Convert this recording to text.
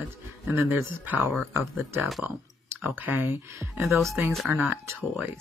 And then there's the power of the devil. Okay? And those things are not toys.